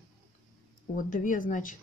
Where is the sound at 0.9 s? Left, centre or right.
Left.